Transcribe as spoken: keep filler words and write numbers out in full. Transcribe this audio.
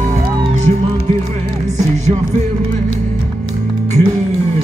Je mentirais si j'affirmais que.